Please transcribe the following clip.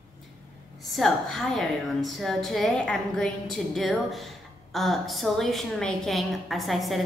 So, hi everyone. So today I'm going to do a solution making, as I said.